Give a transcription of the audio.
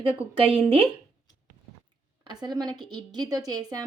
Cook అయ్యింది. అసలు మనకి ఇడ్లీతో చేసాము.